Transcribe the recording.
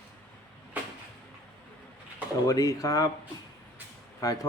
สวัสดีครับ ถ่ายทอด